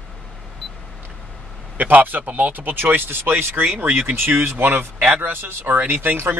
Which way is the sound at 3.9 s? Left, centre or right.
Right.